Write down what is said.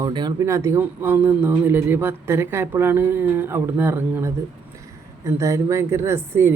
അതുകൊണ്ട് ഞങ്ങൾ പിന്നെ അധികം നിന്നൊന്നുമില്ല. ഒരു 10:30 ആയപ്പോഴാണ് അവിടുന്ന് ഇറങ്ങണത്. എന്തായാലും ഭയങ്കര രസമായിരുന്നു.